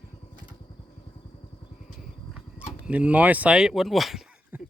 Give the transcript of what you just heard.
นินน้อยไซส์อ้วนๆ